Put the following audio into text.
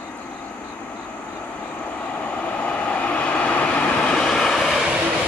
(no speech)